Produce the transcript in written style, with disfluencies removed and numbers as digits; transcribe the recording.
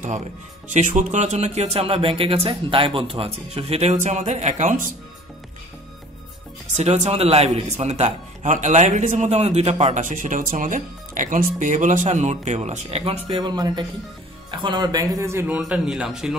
হবে। সেই শোধ করার জন্য কি হচ্ছে, আমরা ব্যাংকের কাছে দায়বদ্ধ আছি। সো সেটাই হচ্ছে আমাদের অ্যাকাউন্টস, সেটা হচ্ছে আমাদের লাইবিলিটিস মানে দায়। এখন লাইবিলিটিসের মধ্যে আমাদের দুইটা পার্ট আসে, সেটা হচ্ছে আমাদের অ্যাকাউন্টস পেয়েবল আসে আর নোট পেয়েবল আসে। অ্যাকাউন্টস পেয়েবল মানেটা কি? এখন আমরা ব্যাংক থেকে যে লোনটা নিলাম সেই